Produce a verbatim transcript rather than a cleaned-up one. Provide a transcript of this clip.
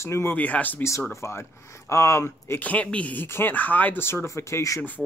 New movie has to be certified. Um, it can't be, he can't hide the certification for.